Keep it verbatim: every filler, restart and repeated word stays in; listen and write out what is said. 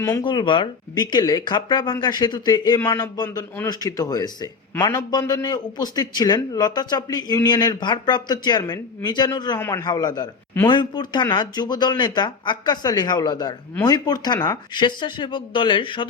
মঙ্গলবার বিকেলে খাপড়াভাঙ্গা সেতুতে এ মানববন্ধন অনুষ্ঠিত হয়েছে। মানববন্ধনে উপস্থিত ছিলেন লতাচাপলি ইউনিয়নের ভারপ্রাপ্ত চেয়ারম্যান মিজানুর রহমান হাওলাদার, মহিপুর থানা যুবদল নেতা আক্কাস আলী হাওলাদার, মহিপুর থানা স্বেচ্ছাসেবক দলের সদস্য।